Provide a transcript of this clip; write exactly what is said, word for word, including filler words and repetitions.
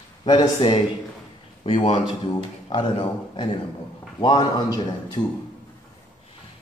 Let us say we want to do, I don't know, any number, one hundred and two.